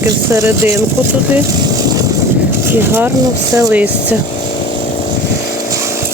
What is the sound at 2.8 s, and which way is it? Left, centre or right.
Speech, right.